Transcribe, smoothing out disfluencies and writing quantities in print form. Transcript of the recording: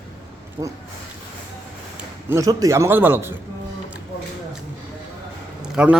না সত্যি আমার কাছে ভালো লাগছে, কারণ।